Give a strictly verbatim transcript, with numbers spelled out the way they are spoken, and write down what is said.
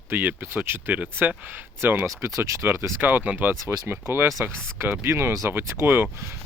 T E п'ятсот чотири C. Це у нас п'ятсот четвертий скаут на двадцять восьми колесах з кабіною заводською.